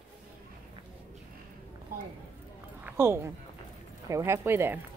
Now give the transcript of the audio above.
Home. Home. Okay, we're halfway there.